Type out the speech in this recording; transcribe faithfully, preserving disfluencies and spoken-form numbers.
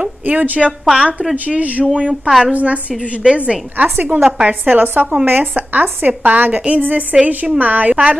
e o dia quatro de junho para os nascidos de dezembro. A segunda parcela só começa a ser paga em dezesseis de maio para